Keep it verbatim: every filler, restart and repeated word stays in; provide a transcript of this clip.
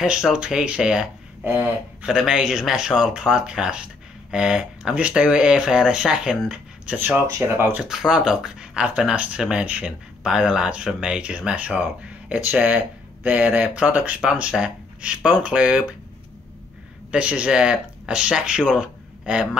Pistol Pete here uh, for the Major's Mess Hall podcast. Uh, I'm just over here for a second to talk to you about a product I've been asked to mention by the lads from Major's Mess Hall. It's uh, their uh, product sponsor, Spunk Lube. This is a, a sexual uh,